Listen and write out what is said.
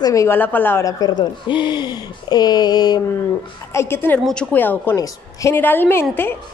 Se me iba la palabra, perdón. Hay que tener mucho cuidado con eso. Generalmente,